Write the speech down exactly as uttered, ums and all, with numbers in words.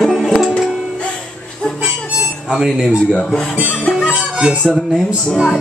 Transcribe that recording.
How many names you got? You have seven names?